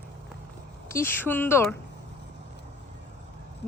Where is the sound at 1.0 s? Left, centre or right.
Centre.